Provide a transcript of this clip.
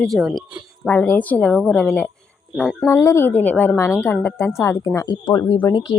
ജോലി. വളരെ ചിലവ് കുറവിൽ നല്ല രീതിയിൽ വരുമാനം കണ്ടെത്താൻ സാധിക്കുന്ന, ഇപ്പോൾ വിപണി.